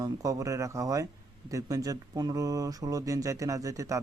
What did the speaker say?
কবরে রাখা হয়, দেখবেন যে 15-16 দিন যাইতে না যাইতে।